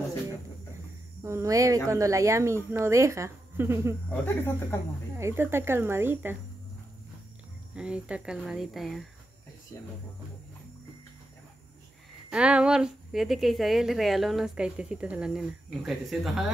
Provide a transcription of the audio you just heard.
O 9 cuando la Yami no deja. Ahorita que está calmadita. Ahorita está calmadita. Ahí está calmadita ya. Ah, amor, fíjate que Isabel le regaló unos caitecitos a la nena. Un caitecito, ajá.